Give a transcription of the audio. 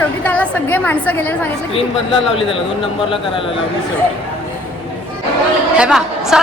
शेवटी त्याला सगळे माणसं गेले आणि सांगितलं की स्क्रीन बदला लावली त्याला, 2 नंबरला करायला लावली शेवटी. हे बा.